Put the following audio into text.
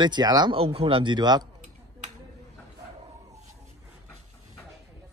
Đây trẻ lắm, ông không làm gì được.